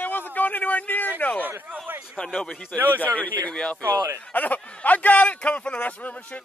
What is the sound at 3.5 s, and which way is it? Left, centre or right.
Speech, centre.